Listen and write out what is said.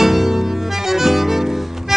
(no speech)